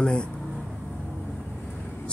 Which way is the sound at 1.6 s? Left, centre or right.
Left.